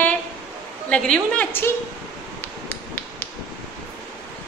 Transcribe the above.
लग रही हूँ ना अच्छी?